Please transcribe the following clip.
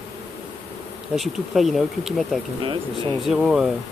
Là, je suis tout près, il n'y en a aucune qui m'attaque. Ouais, Ils sont zéro.